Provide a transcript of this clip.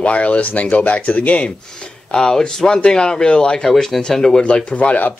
Wireless and then go back to the game. Which is one thing I don't really like. I wish Nintendo would like provide an